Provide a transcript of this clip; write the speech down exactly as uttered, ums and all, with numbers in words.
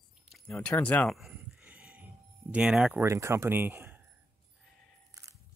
Now, it turns out Dan Aykroyd and company